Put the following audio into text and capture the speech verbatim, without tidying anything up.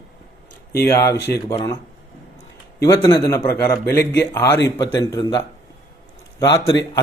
ಈಗ ಆ ವಿಷಯಕ್ಕೆ ಬರೋಣ. ಇವತ್ತಿನ ದಿನ ಪ್ರಕಾರ ಬೆಳಗ್ಗೆ ಆರು ಇಪ್ಪತ್ತೆಂಟರಿಂದ ರಾತ್ರಿ.